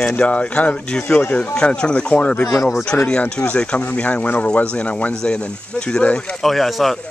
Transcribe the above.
And kind of, do you feel like a kind of turning the corner, a big win over Trinity on Tuesday, coming from behind, win over Wesleyan on Wednesday, and then two today? Oh yeah, I thought.